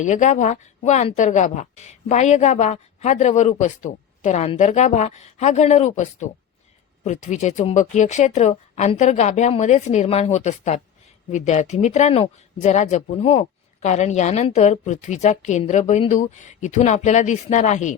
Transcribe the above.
बाह्यगाभा व आंतरगाभा. बाह्यगाभा हा द्रवरूप असतो, तर आंतरगाभा हा घनरूप असतो. पृथ्वीचे चुंबकीय क्षेत्र आंतरगाभ्यामध्येच निर्माण होत असतात. विद्यार्थी मित्रांनो, जरा जपून हो, कारण यानंतर पृथ्वीचा केंद्रबिंदू इथून आपल्याला दिसणार आहे.